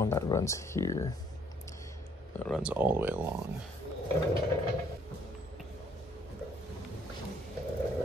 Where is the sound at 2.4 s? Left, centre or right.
Centre.